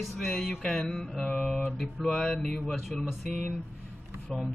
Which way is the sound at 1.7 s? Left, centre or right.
Centre.